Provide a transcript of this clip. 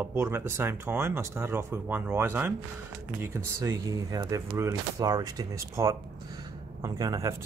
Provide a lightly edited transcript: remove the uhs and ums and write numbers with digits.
I bought them at the same time. I started off with one rhizome, and you can see here how they've really flourished in this pot. I'm going to have